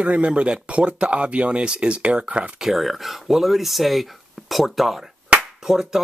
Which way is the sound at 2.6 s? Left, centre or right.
Centre.